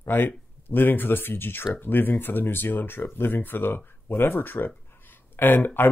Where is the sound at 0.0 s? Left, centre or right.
Left.